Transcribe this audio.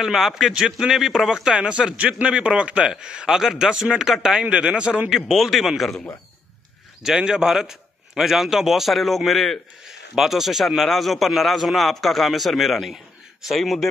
में आपके जितने भी प्रवक्ता है ना सर, जितने भी प्रवक्ता है, अगर 10 मिनट का टाइम दे देना सर, उनकी बोलती बंद कर दूंगा। जय हिंद, जय भारत। मैं जानता हूं बहुत सारे लोग मेरे बातों से शायद नाराज हो, पर नाराज होना आपका काम है सर, मेरा नहीं। सही मुद्दे।